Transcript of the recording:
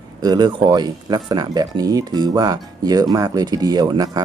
Error coil ลักษณะแบบนี้ถือว่าเยอะมากเลยทีเดียวนะครับ